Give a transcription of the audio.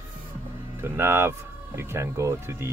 To nav, you can go to the